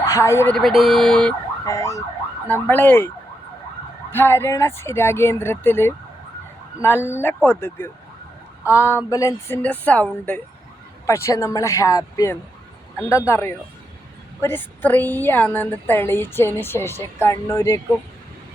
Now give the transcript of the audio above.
Hi everybody. നമ്മളെ ഭരണസിരാകേന്ദ്രത്തിൽ നല്ല കൊതുക്, ആംബുലൻസിന്റെ സൗണ്ട്, പക്ഷെ നമ്മൾ ഹാപ്പിയാണ്. എന്താണെന്നറിയോ? ഒരു സ്ത്രീയാണെന്ന് തെളിയിച്ചതിന് ശേഷം കണ്ണൂരേക്കും.